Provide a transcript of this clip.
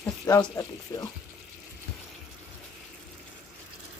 That was epic fail.